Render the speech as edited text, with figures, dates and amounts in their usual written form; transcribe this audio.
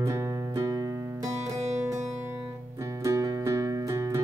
(no speech)